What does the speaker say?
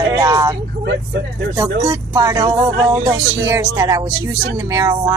The good part of all those years that I was using the marijuana.